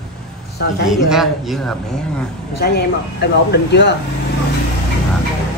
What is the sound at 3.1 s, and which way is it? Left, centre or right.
Speech, left.